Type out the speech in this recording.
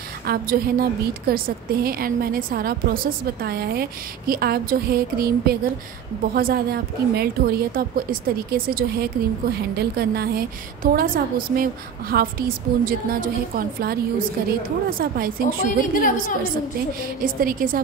आप जो है ना बीट कर सकते हैं। एंड मैंने सारा प्रोसेस बताया है कि आप जो है क्रीम पे अगर बहुत ज़्यादा आपकी मेल्ट हो रही है तो आपको इस तरीके से जो है क्रीम को हैंडल करना है। थोड़ा सा आप उसमें हाफ टी स्पून जितना जो है कॉर्नफ्लावर यूज़ करें, थोड़ा सा आप आइसिंग शुगर भी यूज़ कर सकते हैं। इस तरीके से।